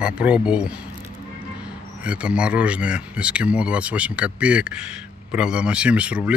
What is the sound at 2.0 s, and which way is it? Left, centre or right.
Speech, centre.